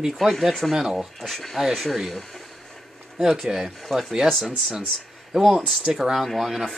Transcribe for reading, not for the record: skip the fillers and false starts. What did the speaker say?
Be quite detrimental, I assure you. Okay, collect the essence, since it won't stick around long enough.